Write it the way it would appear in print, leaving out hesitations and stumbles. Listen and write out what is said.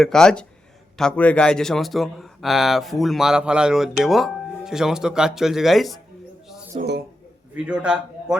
কাজ, ঠাকুরের গায়ে যে সমস্ত ফুল মালা ফালা রোজ দেবো, সে সমস্ত কাজ চলছে গাইস। সো ভিডিওটা।